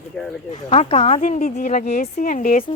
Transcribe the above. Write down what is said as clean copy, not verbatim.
కాదండి, ఇది ఇలా వేసి అండి, వేసిన.